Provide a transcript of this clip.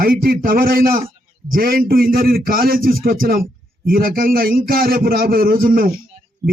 IT tower అయినా JNTU engineering college తీసుకొచ్చినాం. ఈ రకంగా ఇంకా రేపు రాబోయే రోజుల్లో.